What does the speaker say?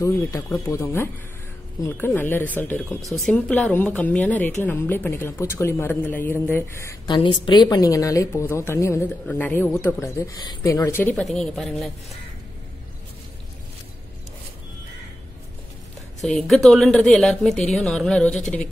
தூவி விட்டால் கூட போதுங்க, உங்களுக்கு நல்ல ரிசல்ட் இருக்கும். ஸோ சிம்பிளாக ரொம்ப கம்மியான ரேட்டில் நம்மளே பண்ணிக்கலாம். பூச்சிக்கொல்லி மருந்தில் இருந்து தண்ணி ஸ்ப்ரே பண்ணிங்கனாலே போதும். தண்ணி வந்து நிறைய ஊற்றக்கூடாது. இப்போ என்னோட செடி பார்த்தீங்க, இங்கே பாருங்களேன். ஸோ எக்கு தோலுன்றது எல்லாருக்குமே தெரியும். நார்மலாக ரோஜா செடி.